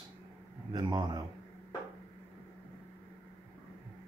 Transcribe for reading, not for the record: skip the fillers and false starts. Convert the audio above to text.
Then mono.